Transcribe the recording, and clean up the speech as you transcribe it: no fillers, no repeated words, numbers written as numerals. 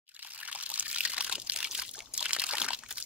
(no speech)